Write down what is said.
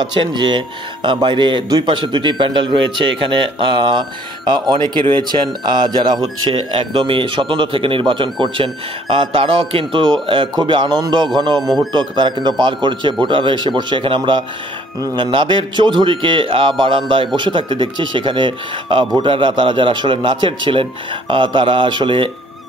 পাচ্ছেন যে বাইরে দুই পাশে দুটি প্যান্ডেল রয়েছে। এখানে অনেকে রয়েছেন যারা হচ্ছে একদমই স্বতন্ত্র থেকে নির্বাচন করছেন, তারাও কিন্তু খুবই আনন্দ ঘন মুহূর্ত তারা কিন্তু পার করেছে। ভোটাররা এসে বসে। এখানে আমরা নাদের চৌধুরীকে বারান্দায় বসে থাকতে দেখছি। সেখানে ভোটাররা তারা যারা আসলে নাচের ছিলেন তারা আসলে।